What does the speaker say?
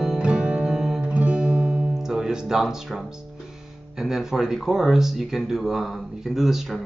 So just down strums. And then for the chorus, you can do the strumming.